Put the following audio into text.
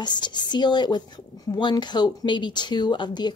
Just seal it with one coat, maybe two of the